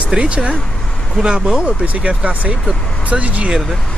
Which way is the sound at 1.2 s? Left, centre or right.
Centre.